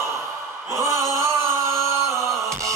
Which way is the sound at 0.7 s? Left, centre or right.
Right.